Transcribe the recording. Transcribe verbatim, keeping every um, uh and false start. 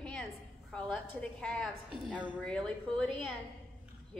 Hands, crawl up to the calves. Now really pull it in.